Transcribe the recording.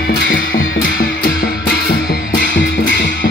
(no speech)